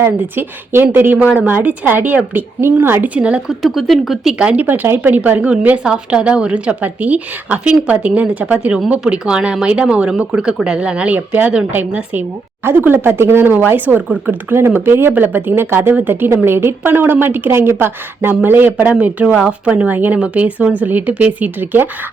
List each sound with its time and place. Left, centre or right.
0.0 s a woman's voice: right
2.8 s a woman's voice: right
3.2 s speech: right
3.6 s speech: centre
4.4 s speech: right
4.6 s a woman's voice: right
5.2 s speech: right
5.8 s speech: centre; by 11.5 s right
12.6 s a woman's voice: right
13.7 s speech: right
14.5 s a woman's voice: right
20.7 s speech: right